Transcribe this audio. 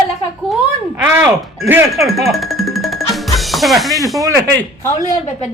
แล้วค่ะคุณ อ้าวเลื่อนแล้วเหรอ ทำไมไม่รู้เลย เขาเลื่อนไปเป็น